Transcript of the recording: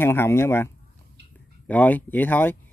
Heo hồng nha bạn. Rồi vậy thôi.